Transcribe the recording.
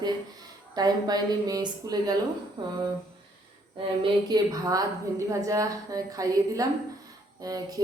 Time পাইনি, মেয়ে স্কুলে গেল। মেয়েকে ভাত ভেন্ডি ভাজা খাইয়ে দিলাম। খেয়ে।